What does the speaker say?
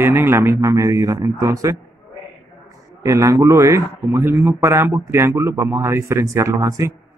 Tienen la misma medida. Entonces, el ángulo E, como es el mismo para ambos triángulos, vamos a diferenciarlos así.